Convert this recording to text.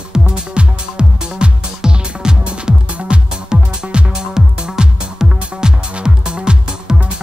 (no speech)